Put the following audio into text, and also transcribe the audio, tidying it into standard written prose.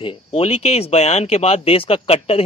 ओली के इस बयान के बाद देश का कट्टर।